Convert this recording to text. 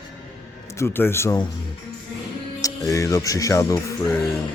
Tutaj są do przysiadów.